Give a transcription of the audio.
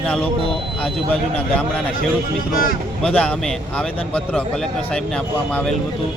લોકો, આજુબાજુના ગામડાના ખેડૂત મિત્રો બધા અમે આવેદનપત્ર કલેક્ટર સાહેબને આપવામાં આવેલું હતું.